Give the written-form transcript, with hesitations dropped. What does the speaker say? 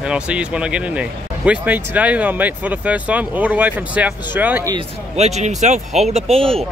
And I'll see you when I get in there. With me today, I meet for the first time, all the way from South Australia, is legend himself, Holder Ball.